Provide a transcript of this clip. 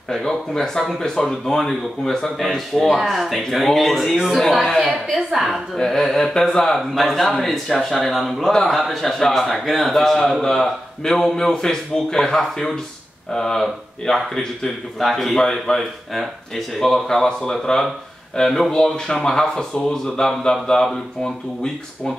Pegar, conversar com o pessoal de Donegal, conversar com o pessoal de Cork. Tem que ter um inglesinho. Sotaque é pesado. É pesado. Então, assim, Mas dá pra eles te acharem lá no blog? Dá pra te achar no Instagram, Facebook? Dá. Meu Facebook é Rafeudes. Eu acredito que ele vai esse aí. Colocar lá soletrado. Meu blog chama Rafa Souza, www.wix.